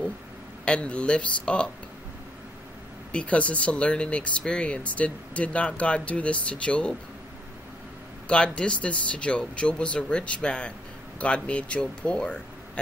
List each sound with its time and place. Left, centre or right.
0.7 s speech: centre
3.1 s speech: centre
8.5 s speech: centre